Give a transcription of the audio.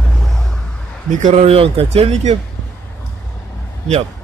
Микрорайон Котельники. Нет.